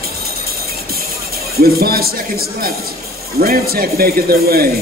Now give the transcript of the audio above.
With 5 seconds left, Ramtech making their way.